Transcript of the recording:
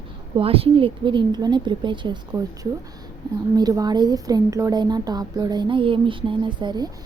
Washing liquid ఇంట్లోనే prepare చేసుకోవచ్చు. మీరు వాడేది ఫ్రంట్ లోడ్ అయినా టాప్ లోడ్ అయినా ఏ మిషన్ అయినా సరే.